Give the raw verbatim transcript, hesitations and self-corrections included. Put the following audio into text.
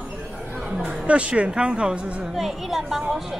要选汤头是不是？对，一人帮我选。